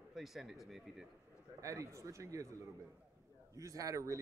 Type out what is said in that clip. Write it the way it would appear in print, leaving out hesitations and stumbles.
Please send it to me if you did. Eddie, switching gears a little bit. You just had a really